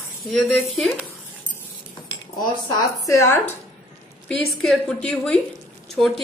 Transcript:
ये देखिए, और 7 से 8 पीस के कुटी हुई छोटी।